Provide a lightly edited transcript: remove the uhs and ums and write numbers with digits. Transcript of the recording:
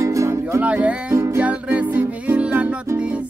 Cambió la gente al recibir la noticia.